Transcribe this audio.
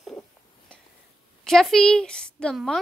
Jeffy the